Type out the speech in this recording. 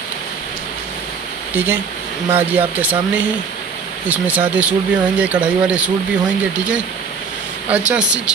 ठीक है, माल ये आपके सामने है। इसमें सादे सूट भी होंगे, कढ़ाई वाले सूट भी होंगे। ठीक है, अच्छा।